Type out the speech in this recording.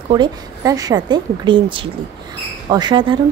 করে, তার সাথে গ্রিন চিলি। অসাধারণ।